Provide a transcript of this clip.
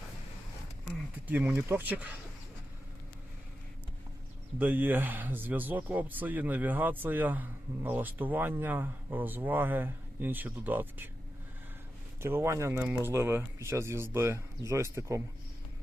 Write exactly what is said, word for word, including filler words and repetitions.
Такий моніторчик дає зв'язок опції, навігація, налаштування, розваги, інші додатки. Керування неможливе під час їзди джойстиком.